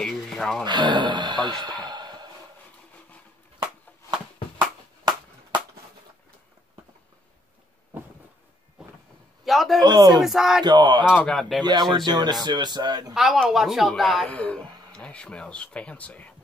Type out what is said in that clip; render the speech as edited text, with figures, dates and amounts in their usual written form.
Here's your honor. First pack. Y'all doing a suicide? God. Oh, God damn it. Yeah, we're doing a suicide. I want to watch y'all die. Ooh, that smells fancy.